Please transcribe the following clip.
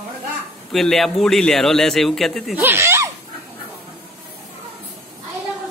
લેબુડી લેરો લેશે એવું કહેતી હતી.